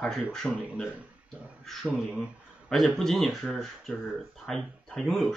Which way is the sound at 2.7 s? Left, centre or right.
Centre.